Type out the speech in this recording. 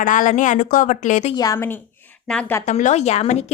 పడాలని అనుకోవట్లేదు యామిని. నా గతంలో యామినికి.